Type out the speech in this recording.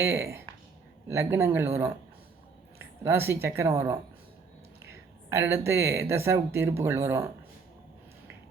லக்னங்கள் வரும், ராசி சக்கரம் வரும், அடுத்து தசாப்தி இருப்புகள் வரும்.